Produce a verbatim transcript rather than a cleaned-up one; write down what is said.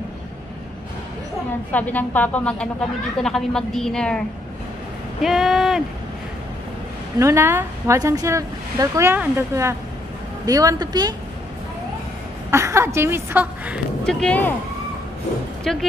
Yan, sabi ng papa, mag-ano kami dito na kami mag-dinner. Yan. 누나, 화장실 갈 거야? 안 갈 거야? Do you want to pee? 아, 재밌어. 저게. 저게.